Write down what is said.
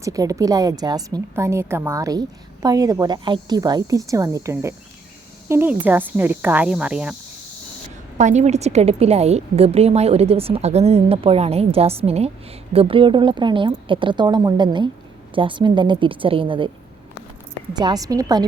കിടപ്പിലായ Jasmine പനിയൊക്കെ മാറി പഴയതുപോലെ ആക്റ്റീവായി തിരിച്ചു വന്നിട്ടുണ്ട്. ഇനി ജാസ്മിൻ ഒരു കാര്യം അറിയണം. പനി പിടിച്ച് കിടപ്പിലായി ഗബ്രിയുമായി ഒരു ദിവസം അകന്നു നിന്നപ്പോഴാണ് ജാസ്മിന് ഗബ്രിയോടുള്ള പ്രണയം എത്രത്തോളമുണ്ടെന്ന് ജാസ്മിൻ തന്നെ തിരിച്ചറിയുന്നത്. ജാസ്മിന് പനി.